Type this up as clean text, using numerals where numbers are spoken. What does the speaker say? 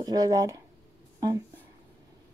It's really bad.